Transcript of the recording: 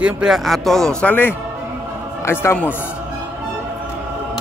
Siempre a todos, ¿sale? Ahí estamos.